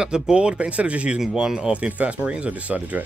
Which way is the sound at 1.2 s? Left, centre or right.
Centre.